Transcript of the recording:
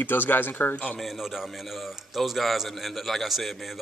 Keep those guys encouraged? Oh, man, no doubt, man. Those guys, and like I said, man,